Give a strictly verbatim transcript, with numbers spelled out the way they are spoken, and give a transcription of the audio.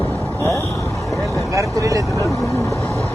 হ্যাঁ, গাড়ি তুলে।